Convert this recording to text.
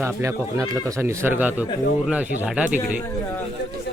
आपल्या कोकणातलं कसा निसर्ग तो पूर्ण अशी झाडा तिकडे.